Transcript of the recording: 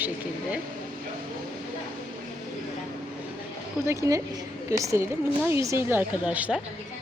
Şekilde. Buradakini gösterelim. Bunlar 150 arkadaşlar.